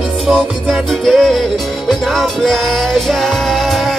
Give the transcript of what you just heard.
We smoke it every day. We not play, yeah.